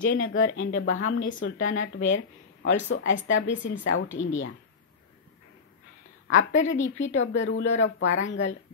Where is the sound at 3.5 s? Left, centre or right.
Left.